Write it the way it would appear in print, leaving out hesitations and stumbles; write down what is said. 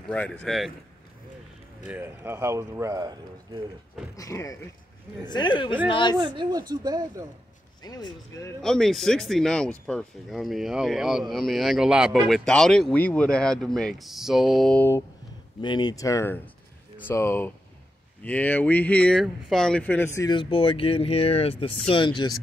Bright as heck. Yeah. How was the ride? It was good. Scenery was nice. It wasn't too bad though. Scenery was good. I mean, 69 was perfect. I mean, I ain't gonna lie, but without it, we would have had to make so many turns. So, yeah, we here. Finally finna see this boy getting here as the sun just